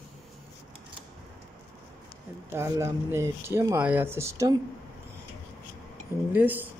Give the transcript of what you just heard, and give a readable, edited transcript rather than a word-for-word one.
डाला हमने ATM आया सिस्टम इंग्लिश।